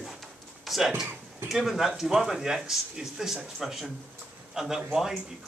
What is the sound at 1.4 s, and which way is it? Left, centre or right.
Speech, centre.